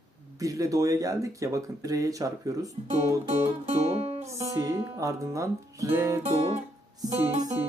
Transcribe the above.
1 ile do'ya geldik ya, bakın re'ye çarpıyoruz. Do, do, do, si, ardından re, do, si, si.